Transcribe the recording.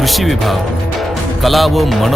कृषी विभाग, कला व.